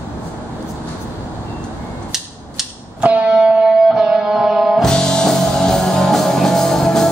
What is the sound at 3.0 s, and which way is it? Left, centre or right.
Music, centre.